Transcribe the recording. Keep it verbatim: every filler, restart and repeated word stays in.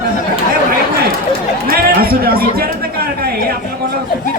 नाही, वाईट नाही नाही, नाही, असू दे, असू दे. विचारायचं कारण काय आहे, आपल्याला कोणाला चुकीचं.